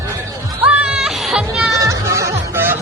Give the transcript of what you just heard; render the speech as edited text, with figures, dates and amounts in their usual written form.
와, 안녕.